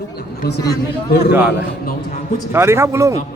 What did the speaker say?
คนสุรินทร์ ยอดเลย น้องช้างผู้ สวัสดีครับคุณลุง